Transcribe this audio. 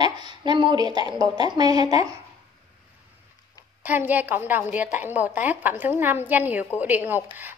Nam mô Địa Tạng Bồ Tát Ma Ha Tát. Tham gia cộng đồng Địa Tạng Bồ Tát. Phẩm thứ 5, danh hiệu của địa ngục.